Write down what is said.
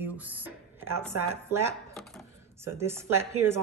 Use outside flap. So this flap here is on.